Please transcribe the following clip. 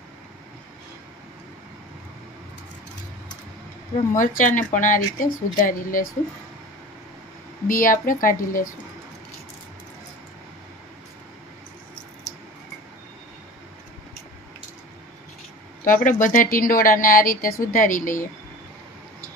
આપણે મરચાંને પણ આ રીતે સુધારી લેશું, બી આપણે કાઢી લેશું. તો આપણે બધા ટીંડોળાને આ રીતે સુધારી લઈએ.